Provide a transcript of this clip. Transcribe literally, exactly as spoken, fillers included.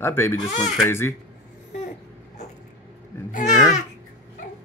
That baby just went crazy. In here.